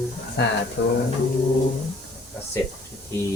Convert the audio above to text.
สาธุ ก็เสร็จพิธี